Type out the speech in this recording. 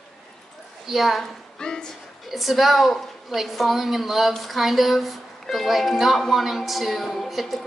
Yeah, it's about like falling in love, kind of, but like not wanting to hit the